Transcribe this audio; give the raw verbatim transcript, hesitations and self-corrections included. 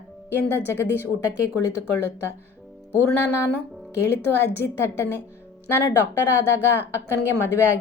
ಎಂದ ಜಗದೀಶ್ ಊಟಕ್ಕೆ ಕುಳಿತುಕೊಳ್ಳುತ್ತಾ. ಪೂರ್ಣ ನಾನು? ಕೇಳಿತು ಅಜ್ಜಿ ಥಟ್ಟನೆ. ನಾನು ಡಾಕ್ಟರ್ ಆದಾಗ ಅಕ್ಕನಿಗೆ ಮದುವೆ.